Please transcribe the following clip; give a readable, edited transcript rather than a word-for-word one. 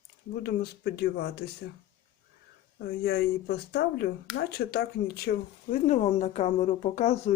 Будемо сподіватися. Я її поставлю, наче так нічого. Видно вам на камеру, показую.